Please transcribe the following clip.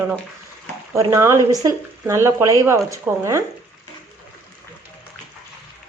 ஒரு 4 விசில் நல்லா குலைவாக வச்சுக்கோங்க.